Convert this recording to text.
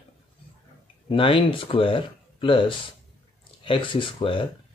9 square plus x square.